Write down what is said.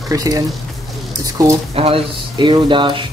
Krissian. It's cool. It has Aero Dash.